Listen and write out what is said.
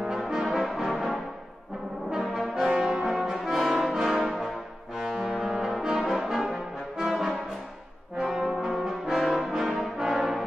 (no speech)